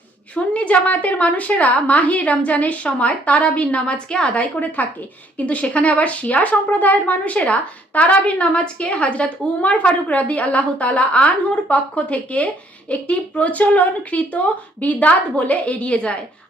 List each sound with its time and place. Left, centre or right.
0.3 s speech: left
4.6 s speech: left